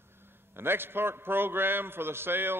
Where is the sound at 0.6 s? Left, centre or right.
Right.